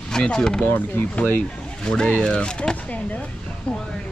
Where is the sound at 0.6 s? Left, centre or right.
Left.